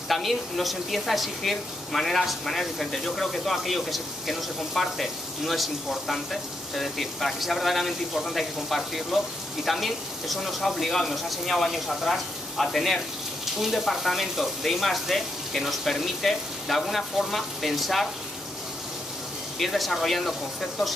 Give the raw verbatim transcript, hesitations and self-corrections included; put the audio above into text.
También nos empieza a exigir maneras, maneras diferentes. Yo creo que todo aquello que, se, que no se comparte no es importante, es decir, para que sea verdaderamente importante hay que compartirlo, y también eso nos ha obligado, nos ha enseñado años atrás a tener un departamento de I más D que nos permite de alguna forma pensar, ir desarrollando conceptos.